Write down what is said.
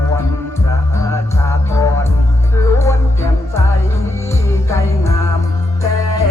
วลประชากรล้วนแจ่มใส ใจงามแต่